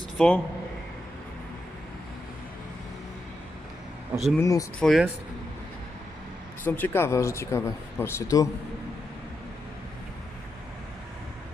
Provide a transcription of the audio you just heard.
Mnóstwo. A że mnóstwo jest. Są ciekawe, a że ciekawe. Patrzcie tu.